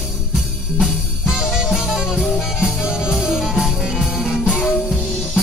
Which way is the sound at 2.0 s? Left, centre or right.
Centre.